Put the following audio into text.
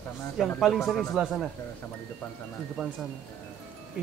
Yang paling sering sebelah sana. Sama di depan sana. Di depan sana.